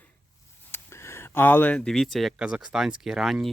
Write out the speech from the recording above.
Але дивіться, як казахстанський ранній.